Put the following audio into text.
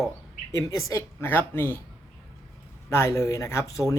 MSX นะครับนี่ ได้เลยนะครับโซ